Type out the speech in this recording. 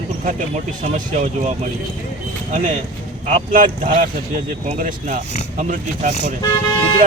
ખાતે મોટી સમસ્યાઓ જોવા મળી અને આપના જ ધારાસભ્ય જે કોંગ્રેસના અમરતજી ઠાકોરે ગુજરાત.